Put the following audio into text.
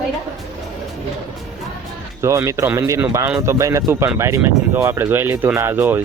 જો મિત્રો, મંદિરનું બારણું તો બંધ હતું, પણ બારીમાંથી જો આપણે જોઈ લીધું ને આ જો.